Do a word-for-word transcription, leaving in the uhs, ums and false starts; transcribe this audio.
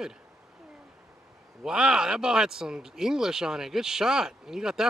Good. Yeah. Wow, that ball had some English on it. Good shot. And you got that.